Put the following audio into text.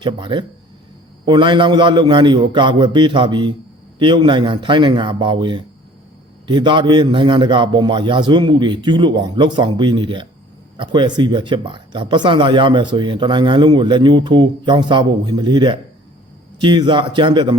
ဖြစ်ပါတယ်။ online လောင်းကစားလုပ်ငန်းတွေကိုအကာအကွယ်ပေးထားပြီးတရုတ်နိုင်ငံထိုင်းနိုင်ငံအပါအဝင်ဒေသတွင်းနိုင်ငံတကာအပေါ်မှာရာဇဝတ်မှုတွေကျူးလွန်အောင်လှုံ့ဆော်ပေးနေတဲ့အဖွဲ့အစည်းပဲဖြစ်ပါတယ်။ဒါပိုက်ဆံသာရမယ်ဆိုရင်တနိုင်ငံလုံးကိုလက်ညှိုးထိုးရောင်းစားဖို့ဝန်မလေးတဲ့ကြေးစားအကြမ်းဖက်သမား။